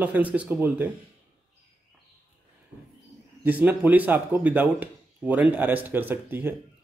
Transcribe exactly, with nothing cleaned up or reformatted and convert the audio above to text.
Offence किसको बोलते हैं? जिसमें पुलिस आपको without warrant arrest कर सकती है।